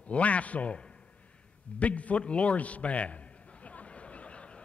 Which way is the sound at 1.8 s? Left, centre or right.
Left.